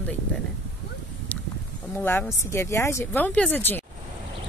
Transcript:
Ainda, né? Vamos lá, vamos seguir a viagem? Vamos, Piazadinha!